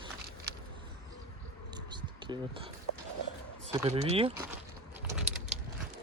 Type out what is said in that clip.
Ось такий от CR-V.